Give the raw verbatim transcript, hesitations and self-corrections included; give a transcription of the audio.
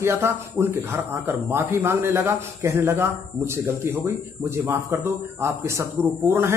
किया था, उनके घर आकर माफी मांगने लगा, कहने लगा मुझसे गलती हो गई, मुझे माफ कर दो, आपके सदगुरु पूर्ण हैं।